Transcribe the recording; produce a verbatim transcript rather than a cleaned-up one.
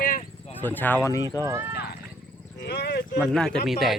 ส่วนเช้าวันนี้ก็ มันน่าจะมีแดด